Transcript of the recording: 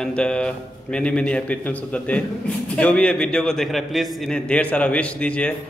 And many many happy returns of the day. जो भी ये वीडियो को देख रहा है प्लीज़ इन्हें ढेर सारा विश दीजिए।